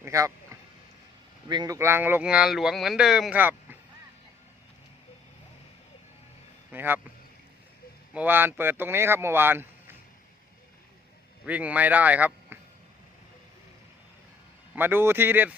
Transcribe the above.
นี่ครับ วิ่งลูกลังโรงงานหลวงเหมือนเดิมครับ นี่ครับ เมื่อวานเปิดตรงนี้ครับเมื่อวาน วิ่งไม่ได้ครับ มาดูทีเด็ด